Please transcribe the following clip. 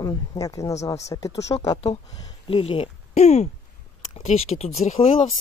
Як він називався? Петушок, а то лілії. Трішки тут зрихлила все.